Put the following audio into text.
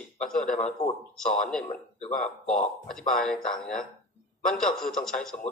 มาสเตอร์ได้มาพูดสอนเนี่ยมันหรือว่าบอกอธิบายอะไรต่างๆนะ มันก็คือต้องใช้สมมุติ